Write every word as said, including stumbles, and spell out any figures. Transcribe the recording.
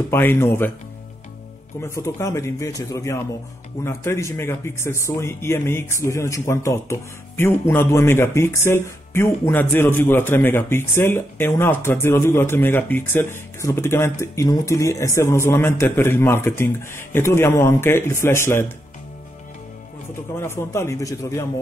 Pi nove. Come fotocamere invece troviamo una tredici megapixel Sony I M X duecentocinquantotto più una due megapixel più una zero virgola tre megapixel e un'altra zero virgola tre megapixel che sono praticamente inutili e servono solamente per il marketing, e troviamo anche il flash L E D. Come fotocamera frontale invece troviamo